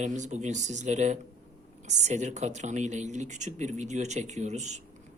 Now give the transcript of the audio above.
Bugün sizlere sedir katranı ile ilgili küçük bir video çekiyoruz.